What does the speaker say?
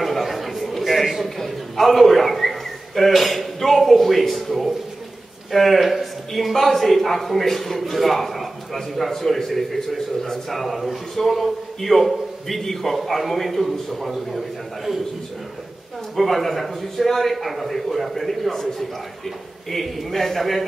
Davanti, ok? Allora, dopo questo, in base a come è strutturata la situazione, se le persone sono già in sala o non ci sono, io vi dico al momento giusto quando vi dovete andare a posizionare. Voi andate a posizionare, andate ora a prendere il microfono e si parte. E in merda merda.